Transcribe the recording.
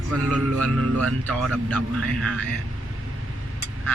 มันลวนๆลวนๆจอดับดับหายหายๆอะ